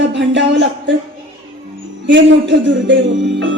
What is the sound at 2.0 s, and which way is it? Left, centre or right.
A woman's voice, right.